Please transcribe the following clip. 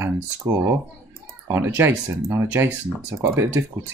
And score on adjacent, non-adjacent. So I've got a bit of difficulty.